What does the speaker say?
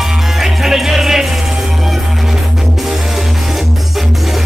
Échale, Jerry.